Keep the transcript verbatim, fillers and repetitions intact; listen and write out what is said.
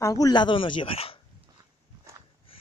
A algún lado nos llevará.